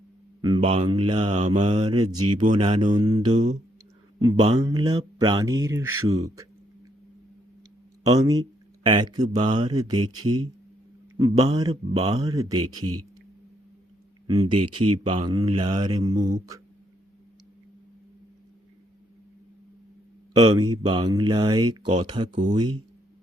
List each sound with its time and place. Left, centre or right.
0.4 s mantra: centre
2.5 s speech: centre
3.3 s mantra: right
4.2 s speech: centre
8.2 s speech: centre
11.2 s speech: centre
14.3 s speech: centre
20.3 s speech: centre